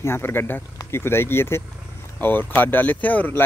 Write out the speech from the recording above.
यहाँ पर गड्ढा की खुदाई किए थे और खाद डाले थे और।